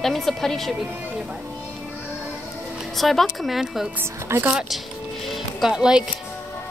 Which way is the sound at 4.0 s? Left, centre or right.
Right.